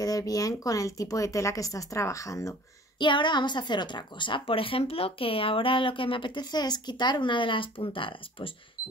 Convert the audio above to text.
Quede bien con el tipo de tela que estás trabajando. Y ahora vamos a hacer otra cosa. Por ejemplo, que ahora lo que me apetece es quitar una de las puntadas. Pues